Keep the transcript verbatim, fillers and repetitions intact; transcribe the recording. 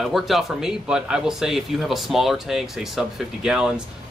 It worked out for me, but I will say if you have a smaller tank, say sub fifty gallons,